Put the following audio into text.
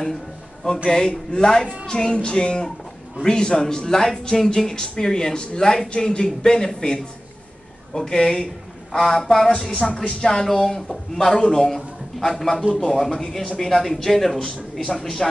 Okay, life-changing reasons, life-changing experience, life-changing benefit, okay, para sa isang Kristiyanong marunong at matuto at magiging, sabihin natin, generous, isang Kristiyano.